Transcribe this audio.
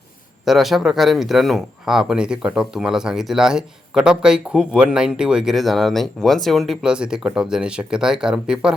तर अशा प्रकारे मित्रांनो, हा आपण इथे कट ऑफ तुम्हाला सांगितलेला आहे. कट ऑफ काही खूप 190 वगैरे जाणार नाही, 170+ इथे कट ऑफ जाण्याची शक्यता आहे, कारण पेपर.